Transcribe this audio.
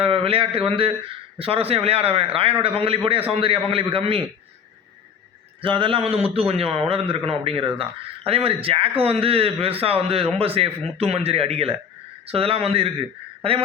விளையாட்டுக்கு வந்து சுவாரஸ்யம் விளையாடவன். ராயனோட பங்களிப்போடைய சௌந்தர்யா பங்களிப்பு கம்மி. ஸோ அதெல்லாம் வந்து முத்து கொஞ்சம் உணர்ந்திருக்கணும் அப்படிங்கிறது தான். அதே மாதிரி ஜாக்கும் வந்து பெருசாக வந்து ரொம்ப சேஃப், முத்து மஞ்சரி அடிக்கலை. ஸோ இதெல்லாம் வந்து இருக்குது. அதே மாதிரி.